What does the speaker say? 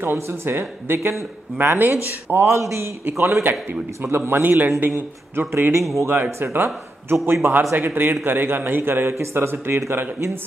councils हैं, they can manage all the economic activities, मतलब money lending, जो trading होगा एटसेट्रा, जो कोई बाहर से आके ट्रेड करेगा नहीं करेगा, किस तरह से ट्रेड करेगा, इन